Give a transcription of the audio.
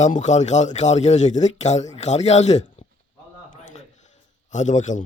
Ben bu kar gelecek dedik. Kar geldi. Hadi bakalım.